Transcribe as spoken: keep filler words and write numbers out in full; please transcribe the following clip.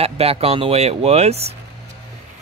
That back on the way it was.